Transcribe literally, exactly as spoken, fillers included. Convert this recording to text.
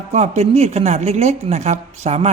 ก็เป็นมีดขนาดเล็กๆนะครับ สามารถ